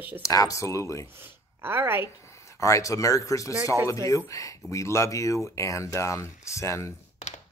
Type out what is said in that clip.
Absolutely. All right. All right. So Merry Christmas to all of you. We love you, and send.